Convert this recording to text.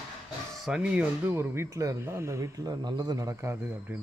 சனி வந்து ஒரு வீட்டில் இருந்தால் அந்த வீட்டில் நல்லது நடக்காது அப்படின்னு.